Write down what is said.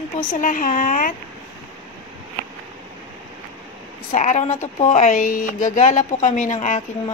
Po sa lahat. Sa araw na to po ay gagala po kami ng aking